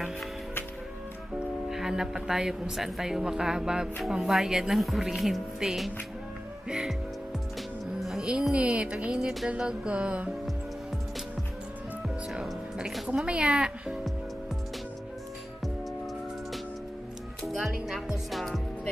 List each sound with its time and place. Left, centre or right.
1.7 s speech: centre
5.6 s speech: centre
8.0 s speech: centre
8.7 s music: right
13.1 s music: right
17.6 s speech: centre